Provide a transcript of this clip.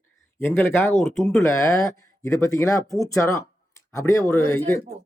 எங்களுக்காக ஒரு துண்டில் இது பார்த்தீங்களா பூச்சரம் அப்படியே ஒரு இது.